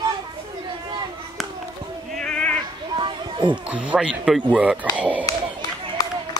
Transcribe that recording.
Oh, great boot work. Oh.